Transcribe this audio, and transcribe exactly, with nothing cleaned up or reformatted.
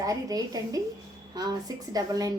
Sari rate అండి six double nine.